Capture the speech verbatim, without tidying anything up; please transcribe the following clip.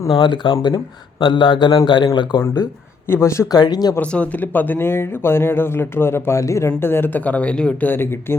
നാല് കാമ്പിനും നല്ല അകലം കാര്യങ്ങളൊക്കെ ഉണ്ട്. ഈ പശു കഴിഞ്ഞ പ്രസവത്തിൽ പതിനേഴ് പതിനേഴര ലിറ്റർ വരെ പാല് രണ്ട് നേരത്തെ കറവയിൽ വീട്ടുകാർ കിട്ടി.